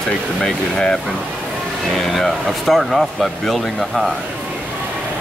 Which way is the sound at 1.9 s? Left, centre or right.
Centre.